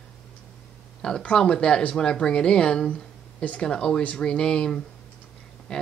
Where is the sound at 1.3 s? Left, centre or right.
Centre.